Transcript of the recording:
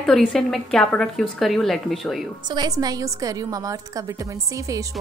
तो रिसेंट में क्या प्रोडक्ट यूज कर रही हूँ, let me show you. So guys, मैं यूज कर रही हूँ मामाअर्थ का vitamin C face.